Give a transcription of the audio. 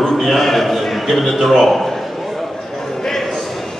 Rooting you on and giving it their all.